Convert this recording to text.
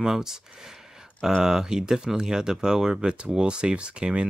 Out. He definitely had the power, but wall saves came in.